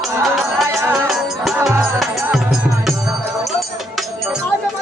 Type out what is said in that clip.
আজ।